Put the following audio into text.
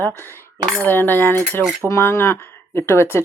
ഇന്ന് വേണ്ട, ഞാൻ ഇച്ചിരി ഉപ്പുമാങ്ങ ഇട്ട് വെച്ചിട്ട്.